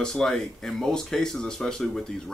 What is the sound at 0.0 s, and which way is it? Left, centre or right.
Speech, centre.